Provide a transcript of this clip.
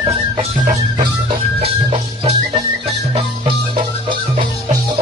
(no speech)